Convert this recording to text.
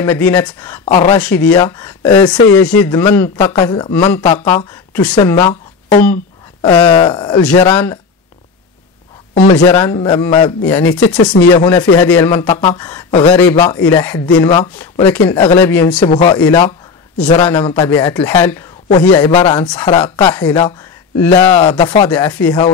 مدينة الراشدية سيجد منطقة تسمى أم الجيران. أم الجيران يعني التسمية هنا في هذه المنطقة غريبة إلى حد ما، ولكن الأغلبية ينسبها إلى جرانة من طبيعة الحال، وهي عبارة عن صحراء قاحلة لا ضفادع فيها.